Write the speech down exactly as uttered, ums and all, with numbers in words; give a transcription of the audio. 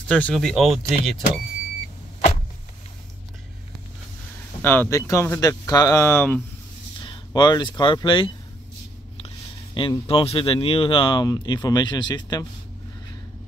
There's gonna be all digital. Now they come with the car, um, wireless CarPlay, and comes with the new um, information system.